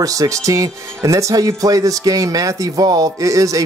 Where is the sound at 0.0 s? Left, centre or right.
Right.